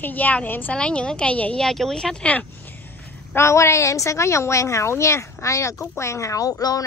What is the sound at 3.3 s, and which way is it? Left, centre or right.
Speech, left.